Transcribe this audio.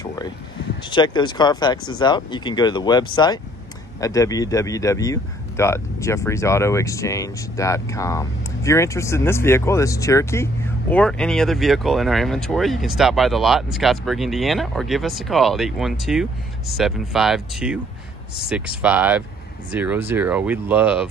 To check those Carfaxes out, you can go to the website at www.jeffreysautoexchange.com. If you're interested in this vehicle, this Cherokee, or any other vehicle in our inventory, you can stop by the lot in Scottsburg, Indiana, or give us a call at 812-752-6500. We love